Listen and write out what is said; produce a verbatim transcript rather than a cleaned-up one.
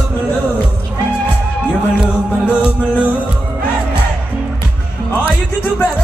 My love. You're my love, my love, my love. Oh, you can do better.